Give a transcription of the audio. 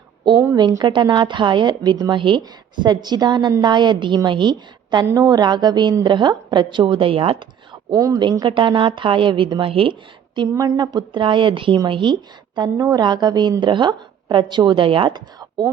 ಓಂ ವೆಂಕಟನಾಥಾಯ ವಿದ್ಮಹೇ ಸಚ್ಚಿದಾನಂದಾಯ ಧೀಮಹಿ ತನ್ನೋ ರಾಘವೇಂದ್ರಃ ಪ್ರಚೋದಯಾತ್. ಓಂ ವೆಂಕಟನಾಥಾಯ ವಿದ್ಮಹೇ ತಿಮ್ಮಣ್ಣಪುತ್ರಾಯ ಧೀಮಹಿ ತನ್ನೋ ರಾಘವೇಂದ್ರಃ ಪ್ರಚೋದಯಾತ್. ಓಂ.